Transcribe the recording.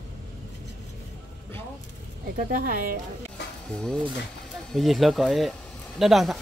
Koj twb hais. Yim hlawv kom daj daj ntag.